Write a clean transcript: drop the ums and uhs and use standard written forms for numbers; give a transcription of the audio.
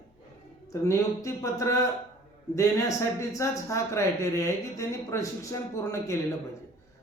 तर नियुक्तीपत्र देण्यासाठीचाच हा क्रायटेरिया आहे की त्यांनी प्रशिक्षण पूर्ण केलेलं पाहिजे.